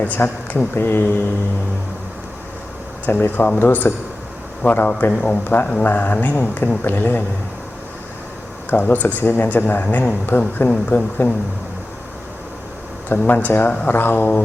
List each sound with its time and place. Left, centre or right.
0.2 s speech: left
3.1 s speech: left
5.1 s speech: centre
5.8 s speech: left
8.7 s speech: left
13.1 s speech: left